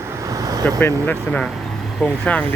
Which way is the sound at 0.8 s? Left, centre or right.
Left.